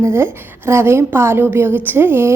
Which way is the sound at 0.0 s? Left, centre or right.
Right.